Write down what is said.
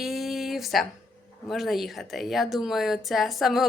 І все, можна їхати. Я думаю, це саме.